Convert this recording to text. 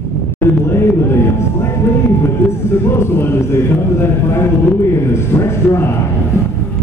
Lay with a slight lead, but this is a close one as they come to that final buoy in the stretch drive.